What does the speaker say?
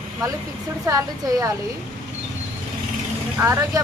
మళ్ళీ fixed salary చేయాలి. ఆరోగ్య.